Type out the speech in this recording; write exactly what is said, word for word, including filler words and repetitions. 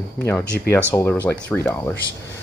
You know, G P S holder was like three dollars.